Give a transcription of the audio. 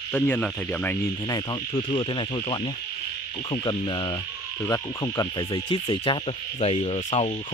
Tất nhiên là thời điểm này nhìn thế này thưa thưa thế này thôi các bạn nhé. Cũng không cần, thực ra cũng không cần phải giày chít giày chát đâu, giày sau.